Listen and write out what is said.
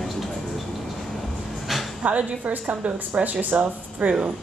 And tigers and things like that. How did you first come to express yourself through